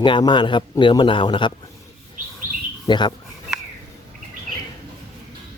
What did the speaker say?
งามมากนะครับ เนื้อมะนาวนะครับ เนี่ยครับ